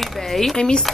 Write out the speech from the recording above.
eBay e mi